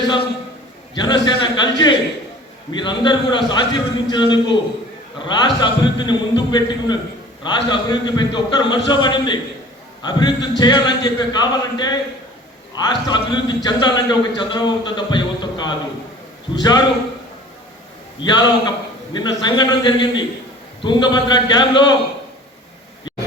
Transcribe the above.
తెలుగుదేశం జనసేన కలిసి మీరందరూ కూడా ఆశీర్వదించినందుకు రాష్ట్ర అభివృద్ధిని ముందుకు పెట్టుకున్న రాష్ట్ర అభివృద్ధి ప్రతి ఒక్కరు మనసులో పడింది. అభివృద్ధి చేయాలని చెప్పి కావాలంటే రాష్ట్ర అభివృద్ధి చెందాలంటే ఒక చంద్రబాబుతో తప్ప ఎవరితో కాదు. చూశారు, ఇవాళ ఒక నిన్న సంఘటన జరిగింది తుంగభద్ర డ్యాంలో.